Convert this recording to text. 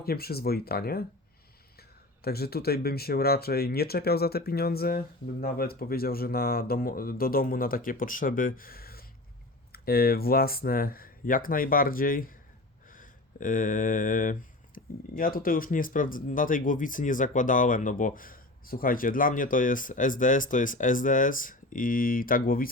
Przyzwoita, nie? Także tutaj bym się raczej nie czepiał za te pieniądze. Bym nawet powiedział, że do domu na takie potrzeby własne jak najbardziej. Ja tutaj już nie na tej głowicy nie zakładałem, no bo słuchajcie, dla mnie to jest SDS, to jest SDS i ta głowica.